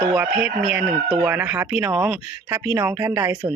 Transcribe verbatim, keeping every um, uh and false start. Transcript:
ตัวเพศเมียหนึ่งตัวนะคะ พี่น้องถ้าพี่น้องท่านใดสน